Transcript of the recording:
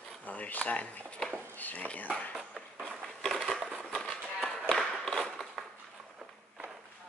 Other side, straight up.